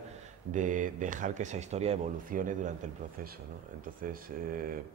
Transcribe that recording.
De dejar que esa historia evolucione durante el proceso, ¿no? Entonces,